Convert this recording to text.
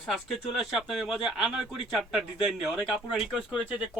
আজকে চলে আসছে আপনাদের মাঝে আনারকলি চারটা ডিজাইন নিয়ে। অনেক আপুরা রিকোয়েস্ট করেছে যে।